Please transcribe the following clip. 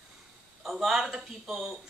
A lot of the people